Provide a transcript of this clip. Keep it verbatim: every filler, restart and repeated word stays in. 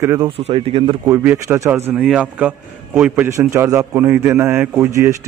करें तो सोसाइटी के अंदर कोई भी एक्स्ट्रा चार्ज नहीं है आपका, कोई पोजीशन चार्ज आपको नहीं देना है, कोई G S T.